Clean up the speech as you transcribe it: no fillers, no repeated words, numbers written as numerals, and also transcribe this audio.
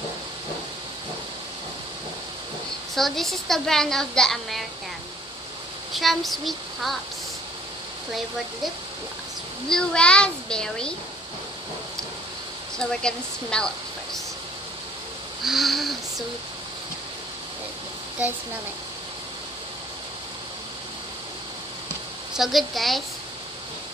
So this is the brand of the American Charm Sweet Pops flavored lip gloss, blue raspberry. So we're gonna smell it first. So guys, smell it. So good, guys.